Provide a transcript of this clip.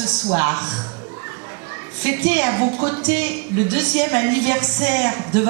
Ce soir, fêter à vos côtés le deuxième anniversaire de